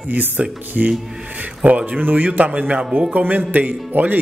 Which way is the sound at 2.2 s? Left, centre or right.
Right.